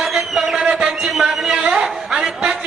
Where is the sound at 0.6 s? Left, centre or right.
Right.